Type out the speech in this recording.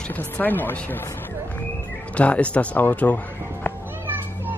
Steht, das zeigen wir euch jetzt. Da ist das Auto.